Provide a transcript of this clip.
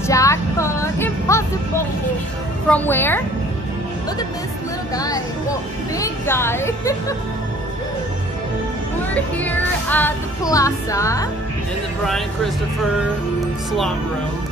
Jackpot impossible. From where? Look at this little guy. Well, big guy. We're here at the plaza. In the Brian Christopher slot room.